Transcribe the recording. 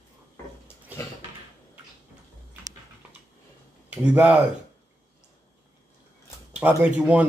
You guys, I bet you wonder.